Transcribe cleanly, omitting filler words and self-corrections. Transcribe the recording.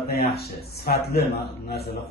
Yaxshi, sifatli narsalar.